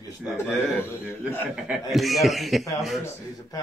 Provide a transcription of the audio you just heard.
Yeah. And he got he's a pastor. He's a pastor.